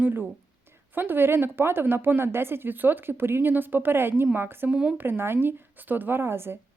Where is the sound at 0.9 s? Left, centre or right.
Right.